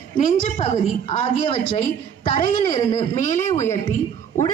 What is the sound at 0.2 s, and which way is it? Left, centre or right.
Speech, left.